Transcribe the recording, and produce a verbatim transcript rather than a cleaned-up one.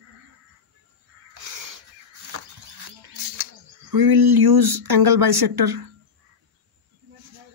We will use angle bisector.